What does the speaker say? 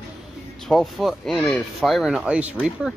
12-foot animated Fire and Ice Reaper.